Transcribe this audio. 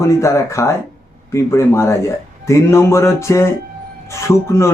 তারা খায়, পিঁপড়ে মারা যায়। 3 নম্বর হচ্ছে শুকনো।